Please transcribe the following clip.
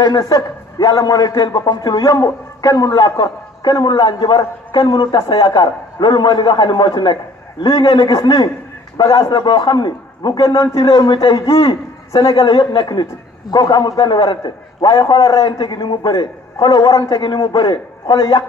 Na sëkk. Yàlla moo lay teel boppam ci lu yomb. Kenn mënu laa kort, kenn mënu laa njibar, kenn mënu tas sa yaakaar. Loolu mooy li nga xam ne moo ci nekk. Lii ngeen di gis nii, bagage la boo xam ni bu génnoon ci réew mi tey jii, Sénégalais yëpp nekk nit. Kooku amul benn werante. Waaye xoolal reyante gi ni mu bëree, xoolal warante gi ni mu bëree, xoolal yàq.